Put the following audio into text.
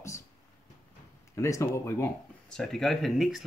And that's not what we want. So to go to the next